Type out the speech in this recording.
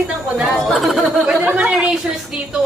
Ko na. Pwede naman erasers dito.